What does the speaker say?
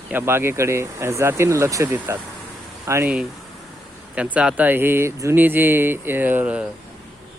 या बागेकडे जातीनं लक्ष देतात आणि त्यांचं आता हे जुने जे.